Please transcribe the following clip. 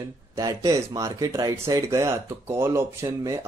That is market right side गया तो call option में।